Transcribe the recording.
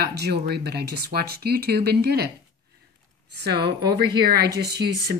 Jewelry, but I just watched YouTube and did it. So over here, I just used some